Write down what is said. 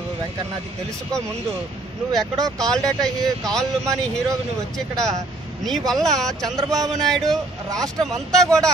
వెంకన్నది తెలుసుకో ముందు. నువ్వు ఎక్కడో call money hero నువ్వు వచ్చి ఇక్కడ నీ వల్ల చంద్రబాబు నాయుడు రాష్ట్రం అంతా కూడా.